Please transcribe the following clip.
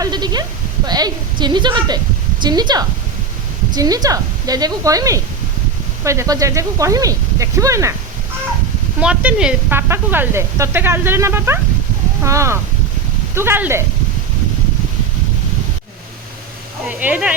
ଦେ ଟିକେ। ଏଇ, ଚିହ୍ନିଛ ମତେ? ଚିହ୍ନିଛ? ଚିହ୍ନିଛ? ଜେଜେକୁ କହିମି? କହି ଦେଖ, ଜେଜେକୁ କହିମି, ଦେଖିବ ଏଇନା। ମତେ ନୁହେଁ, ପାପାକୁ ଗାଳି ଦେ। ତତେ ଗାଳି ଦେଲେ ନା ବାପା? ହଁ, ତୁ ଗାଳି ଦେ। ଏଇଟା।